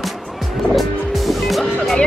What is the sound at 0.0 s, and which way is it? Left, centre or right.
Music, centre.